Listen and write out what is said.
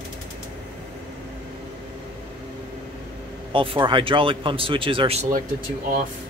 All four hydraulic pump switches are selected to off.